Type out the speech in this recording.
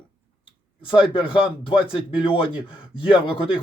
Сайберган 20 мільйонів євро, котрих.